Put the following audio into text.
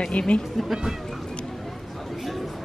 Don't eat me.